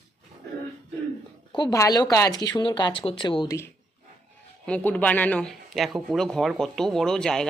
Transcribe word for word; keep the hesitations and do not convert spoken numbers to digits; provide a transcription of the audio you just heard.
খুব ভালো কাজ, কি সুন্দর কাজ করছে বৌদি, মুকুট বানানো। দেখো পুরো ঘর কত বড় জায়গা।